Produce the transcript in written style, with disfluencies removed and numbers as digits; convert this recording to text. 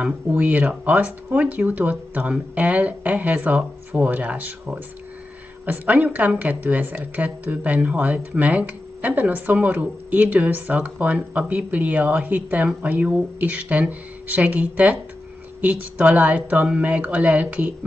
Újra azt, hogy jutottam el ehhez a forráshoz. Az anyukám 2002-ben halt meg, ebben a szomorú időszakban a Biblia, a hitem, a jó Isten segített, így találtam meg a lelki.